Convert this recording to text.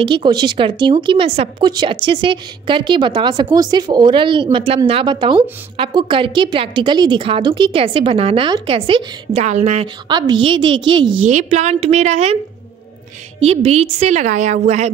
की कोशिश करती हूँ कि मैं सब कुछ अच्छे से करके बता सकूँ, सिर्फ ओरल मतलब ना बताऊँ, आपको करके प्रैक्टिकली दिखा दूँ कि कैसे बनाना है और कैसे डालना है। अब ये देखिए, ये प्लांट मेरा है, ये बीज से लगाया हुआ है।